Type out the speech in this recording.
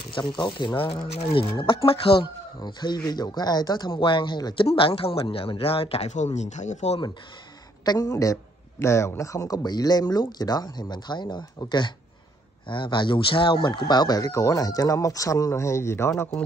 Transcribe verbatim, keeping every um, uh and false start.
Chăm tốt thì nó, nó nhìn nó bắt mắt hơn. Khi ví dụ có ai tới tham quan hay là chính bản thân mình vậy, mình ra trại phôi mình nhìn thấy cái phôi mình trắng đẹp đều, nó không có bị lem luốc gì đó thì mình thấy nó ok. À, và dù sao mình cũng bảo vệ cái cổ này cho nó mốc xanh hay gì đó nó cũng.